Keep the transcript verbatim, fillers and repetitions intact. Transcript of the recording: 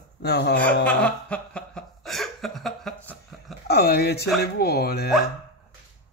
No. Ah, ma che ce ne vuole?